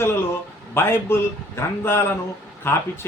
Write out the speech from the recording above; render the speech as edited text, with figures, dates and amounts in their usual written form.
Bible గ్రంథాలను copy.